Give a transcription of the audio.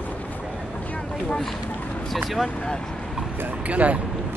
¿Qué onda, Iván? ¿Sí, Iván? ¿Qué onda?